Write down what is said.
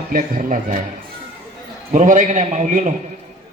आपल्या घरला जायला. बरोबर आहे की नाही माऊलीनो?